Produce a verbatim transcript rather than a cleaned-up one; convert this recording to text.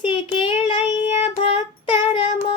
ಕೇಳಯ್ಯ ಭಕ್ತರ.